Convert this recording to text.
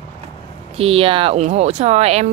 Thì ủng hộ cho em.